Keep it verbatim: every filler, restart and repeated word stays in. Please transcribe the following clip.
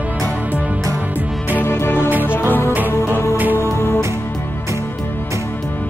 (no speech)